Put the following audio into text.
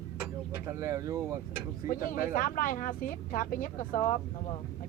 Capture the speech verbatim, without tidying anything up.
เดี๋ยวบ่ทันแล้วอยู่ว่าลูกศรี ผู้หญิงให้ จังได๋ล่ะ สามร้อยห้าสิบถ้าไปเย็บกระสอบนะบอก